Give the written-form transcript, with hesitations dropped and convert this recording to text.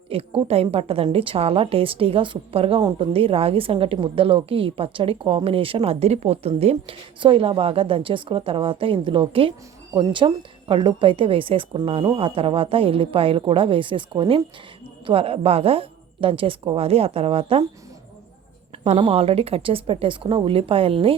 ఎక్కువ టైం పట్టదండి, చాలా టేస్టీగా సూపర్గా ఉంటుంది. రాగి సంగటి ముద్దలోకి ఈ పచ్చడి కాంబినేషన్ అదిరిపోతుంది. సో ఇలా బాగా దంచేసుకున్న తర్వాత ఇందులోకి కొంచెం కళ్ళుప్పు అయితే వేసేసుకున్నాను. ఆ తర్వాత ఎల్లిపాయలు కూడా వేసేసుకొని బాగా దంచేసుకోవాలి. ఆ తర్వాత మనం ఆల్రెడీ కట్ చేసి పెట్టేసుకున్న ఉల్లిపాయల్ని.